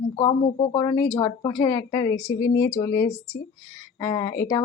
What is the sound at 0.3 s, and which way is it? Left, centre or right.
Speech, centre.